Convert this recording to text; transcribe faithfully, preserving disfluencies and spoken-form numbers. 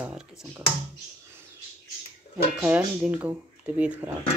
किस्म का। मैंने खाया नहीं दिन को, तबीयत ख़राब।